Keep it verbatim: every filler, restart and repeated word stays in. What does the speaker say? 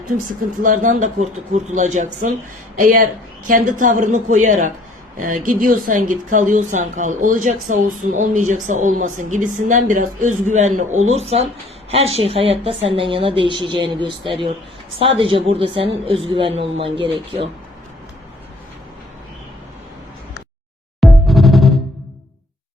Tüm sıkıntılardan da kurtulacaksın. Eğer kendi tavrını koyarak e, gidiyorsan git, kalıyorsan kal, olacaksa olsun, olmayacaksa olmasın gibisinden biraz özgüvenli olursan her şey hayatta senden yana değişeceğini gösteriyor. Sadece burada senin özgüvenli olman gerekiyor.